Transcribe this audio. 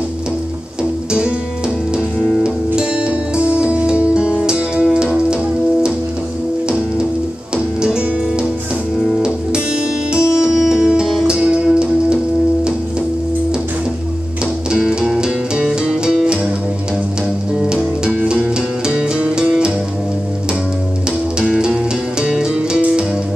(no speech)